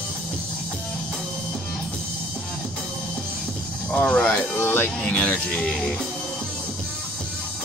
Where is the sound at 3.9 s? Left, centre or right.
Centre.